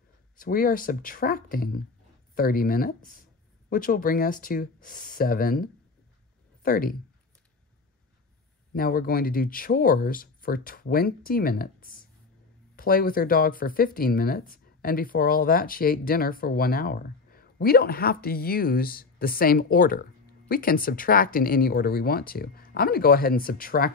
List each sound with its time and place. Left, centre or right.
0.4 s speech: left
8.7 s speech: left